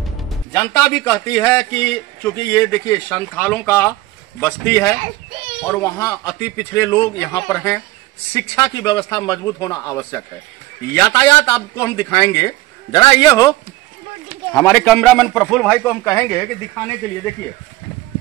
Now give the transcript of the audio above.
जनता भी कहती है कि चूंकि ये देखिए संथालों का बस्ती है और वहाँ अति पिछड़े लोग यहाँ पर हैं, शिक्षा की व्यवस्था मजबूत होना आवश्यक है। यातायात आपको हम दिखाएंगे, जरा ये हो हमारे कैमरामैन प्रफुल्ल भाई को हम कहेंगे कि दिखाने के लिए। देखिए।